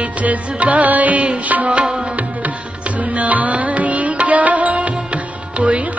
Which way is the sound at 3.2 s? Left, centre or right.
Right.